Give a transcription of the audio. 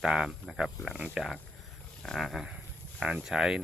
ตามนะครับ หลังจาก การใช้